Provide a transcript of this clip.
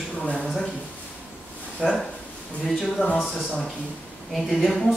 Problemas aqui, certo? O objetivo da nossa sessão aqui é entender.